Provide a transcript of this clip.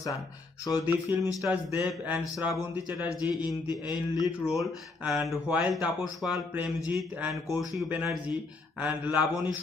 So the film stars Dev and Srabanti Chatterjee in lead role, and while Tapas Pal, Premjit and Kaushik Banerjee and Laboni.